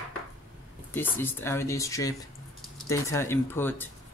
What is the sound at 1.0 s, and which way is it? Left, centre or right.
Speech, centre.